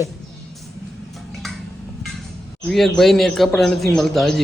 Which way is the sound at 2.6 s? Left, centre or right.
Centre.